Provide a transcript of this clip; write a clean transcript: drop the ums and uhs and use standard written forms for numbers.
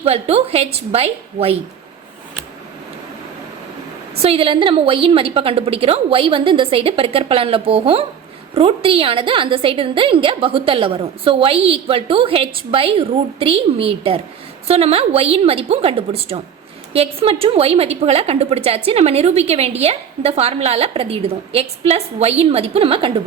Equal to h by y. So இதுலேருந்து நம்ம ஒய்யின் மதிப்பை கண்டுபிடிக்கிறோம். ஒய் வந்து இந்த சைடு பெருக்கற்பலனில் போகும். ரூட் 3 ஆனது அந்த சைடு இருந்து இங்கே வகுத்தல்ல வரும். So y equal to h by root 3 meter. So நம்ம ஒய்யின் மதிப்பும் கண்டுபிடிச்சிட்டோம். எக்ஸ் மற்றும் ஒய் மதிப்புகளை கண்டுபிடிச்சாச்சு. நம்ம நிரூபிக்க வேண்டிய இந்த ஃபார்முலாவில் பிரதியிடுதோம். எக்ஸ் ப்ளஸ் ஒய்யின் மதிப்பு நம்ம கண்டுபிடிச்சோம்.